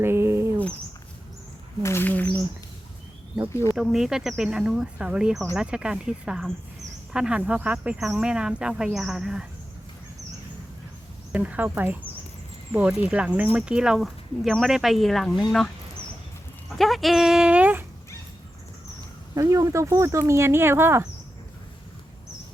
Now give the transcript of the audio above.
เร็ว นู่นนู่นนู่น นกยูงตรงนี้ก็จะเป็นอนุสาวรีย์ของรัชกาลที่3ท่านหันพระพักตร์ไปทางแม่น้ำเจ้าพระยานะคะ เดินเข้าไป โบสถ์อีกหลังนึงเมื่อกี้เรายังไม่ได้ไปอีกหลังนึงเนาะ จ้าเอ นกยูงตัวผู้ตัวเมียเนี่ยพ่อ